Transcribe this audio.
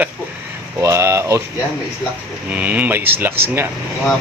Wow. Oh, Yan, may slacks po. May slacks nga. Mga